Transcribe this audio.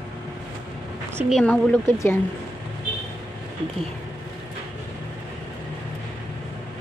Sige, mahulog ka dyan. Sige.